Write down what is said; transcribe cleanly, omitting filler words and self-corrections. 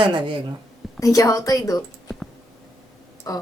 Навірно. Я отойду.